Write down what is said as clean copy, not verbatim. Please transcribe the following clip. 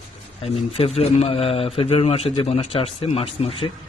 I mean ফেব্রুয়ারি মাসে যে বোনাসটা আসছে মার্চ মাসে।